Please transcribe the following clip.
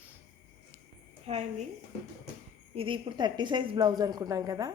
Hi అండి, ఇది ఇప్పుడు 30 సైజ్ బ్లౌజ్ అనుకున్నాం కదా.